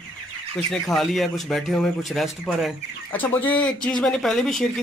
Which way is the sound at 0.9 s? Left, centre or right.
Centre.